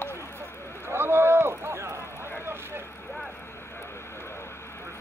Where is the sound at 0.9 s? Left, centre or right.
Right.